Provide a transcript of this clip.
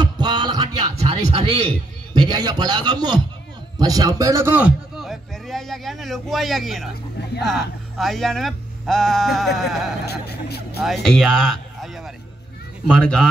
පාලකන්‍යා සරි සරි පෙරි අයියා බලාගමු. පස්සේ හම්බ වෙනකෝ. ඔය පෙරි අයියා කියන්නේ ලොකු අයියා කියනවා. අයියා නෙමෙයි. අයියා. අයියා වරේ. මට.